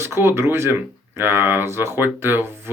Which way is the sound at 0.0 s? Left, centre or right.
Right.